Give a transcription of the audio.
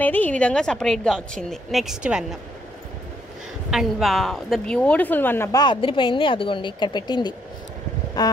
అనేది ఈ విధంగా సపరేట్గా వచ్చింది. Next one and wow, the beautiful one. అబ్బా అదిరిపోయింది. అదిగోండి ఇక్కడ పెట్టింది.